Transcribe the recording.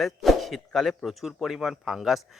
শীতকালে প্রচুর পরিমাণ ফাঙ্গাস।